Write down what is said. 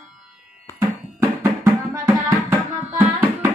Mamata.